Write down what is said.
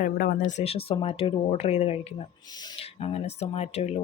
ഇവിടെ വന്നതിന് ശേഷം സൊമാറ്റോയിൽ ഓർഡർ ചെയ്ത് കഴിക്കുന്നത്. അങ്ങനെ സൊമാറ്റോയിൽ.